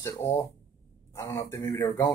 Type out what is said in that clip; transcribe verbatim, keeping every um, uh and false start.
At all. I don't know if they maybe they were going.